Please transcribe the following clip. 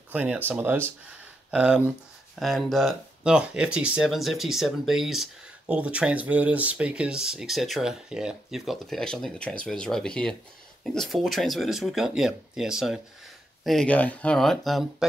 Clean out some of those. FT7s, FT7Bs, all the transverters, speakers, etc. Yeah, you've got the... Actually, I think the transverters are over here. I think there's 4 transverters we've got. Yeah, so there you go. All right, back.